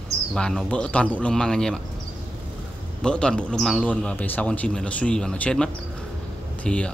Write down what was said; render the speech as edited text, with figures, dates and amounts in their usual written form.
Và nó vỡ toàn bộ lông măng anh em ạ. Vỡ toàn bộ lông măng luôn, và về sau con chim này nó suy và nó chết mất. Thì.